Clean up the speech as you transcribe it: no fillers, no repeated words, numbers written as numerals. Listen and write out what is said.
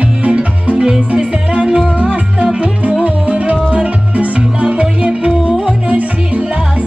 Este seara noastră tuturor, și la voi e bună și la